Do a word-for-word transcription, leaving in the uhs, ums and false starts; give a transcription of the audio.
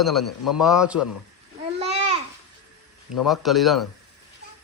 കളഞ്ഞ് മമ്മാച്ചു പറഞ്ഞു. മമ്മ കളിയിലാണ്.